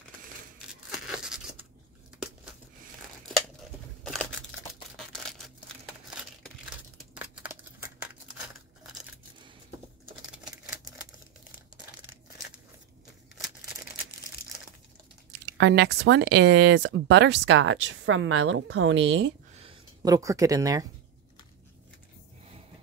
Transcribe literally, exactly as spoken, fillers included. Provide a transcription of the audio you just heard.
Our next one is Butterscotch from My Little Pony. A little crooked in there.